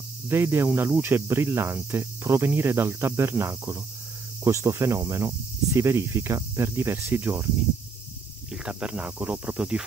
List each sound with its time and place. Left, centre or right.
0.3 s cricket: right
7.2 s cricket: right
8.5 s speech: centre